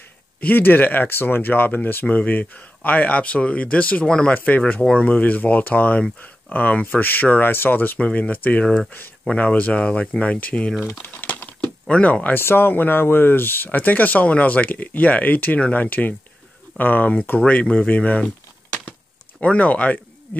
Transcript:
He did an excellent job in this movie. This is one of my favorite horror movies of all time, for sure. I saw this movie in the theater when I was like 19 or no, I saw it when I was, I think I saw it when I was like, yeah, 18 or 19. Great movie, man. Or no,